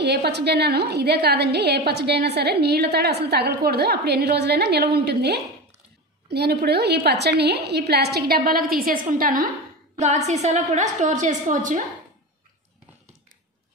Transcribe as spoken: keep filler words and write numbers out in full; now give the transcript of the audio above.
ఏ పచ్చడైనాను ఇదే కాదండి, ఏ పచ్చడి అయినా సరే నీళ్ళ తడి అసలు తగలకూడదు. అప్పుడు ఎన్ని రోజులైనా నిలవ ఉంటుంది. నేను ఇప్పుడు ఈ పచ్చడిని ఈ ప్లాస్టిక్ డబ్బాలకు తీసేసుకుంటాను. గాజు సీసాలో కూడా స్టోర్ చేసుకోవచ్చు.